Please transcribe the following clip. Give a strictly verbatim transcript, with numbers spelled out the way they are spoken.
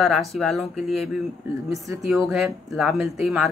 राशि वालों के लिए भी मिश्रित योग है, लाभ मिलते ही मार्केट।